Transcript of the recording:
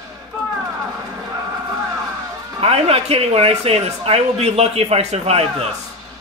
I'm not kidding when I say this. I will be lucky if I survive this.